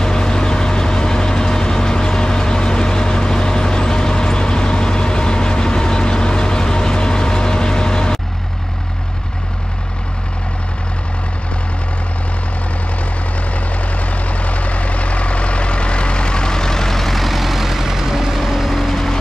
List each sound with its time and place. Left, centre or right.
0.0 s vehicle: centre
13.5 s vehicle: left; by 18.4 s centre
18.7 s vehicle: centre